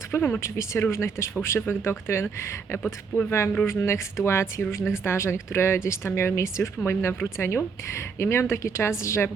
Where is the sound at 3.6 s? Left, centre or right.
Left.